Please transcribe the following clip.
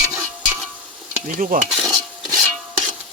બીજું કહો.